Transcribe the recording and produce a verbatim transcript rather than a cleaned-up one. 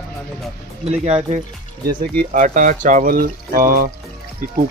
बनाने का में लेके आए थे, जैसे कि आटा, चावल,